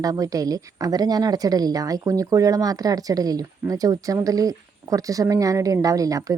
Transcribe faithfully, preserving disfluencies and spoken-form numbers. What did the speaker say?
പോയിട്ടതിൽ അവരെ ഞാൻ അടച്ചിടലില്ല. ഈ കുഞ്ഞിക്കോഴികളെ മാത്രമേ അടച്ചിടലുള്ളൂ. എന്ന് വെച്ചാൽ ഉച്ച മുതൽ കുറച്ച് സമയം ഞാനിവിടെ ഉണ്ടാവലില്ല. അപ്പോൾ.